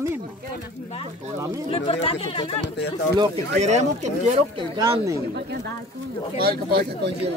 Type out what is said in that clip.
Misma. Con la misma. Lo que queremos, que quiero que ganen.